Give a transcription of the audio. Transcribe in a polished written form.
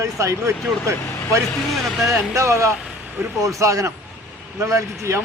സൈഡിൽ വെച്ച് കൊടുത്ത് പരിസ്ഥിതി ദിനത്തിന് എന്റെ വക ഒരു പ്രോത്സാഹനം എന്നുള്ള എനിക്ക് ചെയ്യാൻ.